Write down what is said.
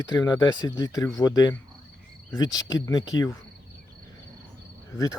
На 10 літрів води від шкідників, від